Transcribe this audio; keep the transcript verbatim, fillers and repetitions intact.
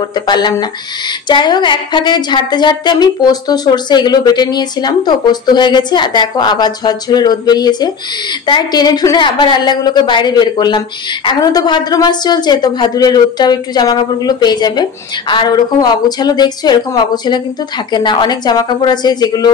করতে পারলাম না। যাই হোক, এক ফাঁকে ঝাড়তে ঝাড়তে আমি পোস্ত সর্ষে এগুলো বেটে নিয়েছিলাম, তো পোস্ত হয়ে গেছে। আর দেখো আবার ঝরঝরে রোদ বেরিয়েছে, তাই টেনে টুনে আবার আল্লাগুলোকে বাইরে বের করলাম। এখনো তো ভাদ্র মাস চলছে, তো ভাদুরের রোদটাও একটু জামা কাপড়গুলো পেয়ে যাবে। আর ওরকম অগোছালো দেখছো, এরকম অগোছালো কিন্তু থাকে না। অনেক জামা কাপড় আছে যেগুলো।